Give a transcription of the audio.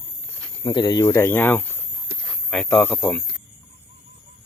มันก็จะอยู่ได้ยาว ไปต่อครับผม